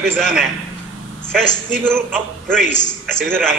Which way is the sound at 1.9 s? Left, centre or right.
Centre.